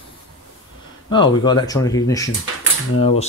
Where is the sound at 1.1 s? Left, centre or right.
Centre.